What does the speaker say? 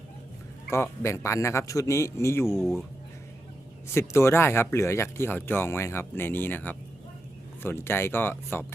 ก็แบ่งปันนะครับ ชุดนี้มีอยู่ 10 ตัวได้ครับ เหลือจากที่เขาจองไว้ครับในนี้นะครับ สนใจก็สอบ